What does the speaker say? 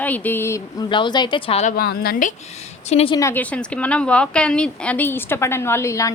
ఇది బ్లౌజ్ అయితే చాలా బాగుందండి. చిన్న చిన్న అకేషన్స్కి మనం వాక్ అని అది ఇష్టపడని వాళ్ళు ఇలాంటి.